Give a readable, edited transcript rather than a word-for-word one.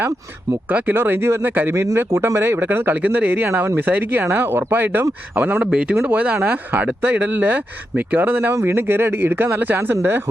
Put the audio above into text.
3/4 kilo റേഞ്ചിൽ വരുന്ന കരിമീനിന്റെ കൂട്ടം വരെ ഇവിടെ കിടന്ന് കളിക്കുന്ന ഒരു ഏരിയയാണ്. അവൻ മിസ്സായിരിക്കുകയാണ്. ഉറപ്പായിട്ടും അവൻ നമ്മുടെ ബെയ്റ്റ് കൊണ്ട് പോയതാണ്. അടുത്ത ഇടലിൽ മിക്കവാറും തന്നെ അവൻ വീണ്ടും കയറി എടുക്കാൻ നല്ല ചാൻസ് ഉണ്ട്.